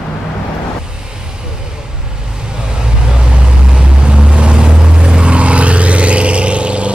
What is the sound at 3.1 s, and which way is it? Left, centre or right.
Vehicle, right.